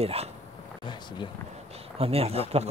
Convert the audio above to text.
Là. Ouais, c'est bien. Ah merde, par